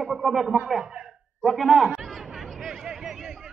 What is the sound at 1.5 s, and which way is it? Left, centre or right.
Speech, centre.